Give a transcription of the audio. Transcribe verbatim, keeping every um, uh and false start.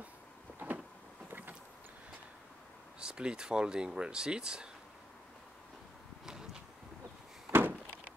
Split folding rear seats.